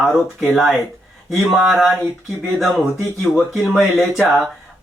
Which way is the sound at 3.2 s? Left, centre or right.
Centre.